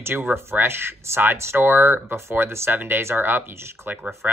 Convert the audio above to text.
Do refresh SideStore before the 7 days are up. You just click refresh.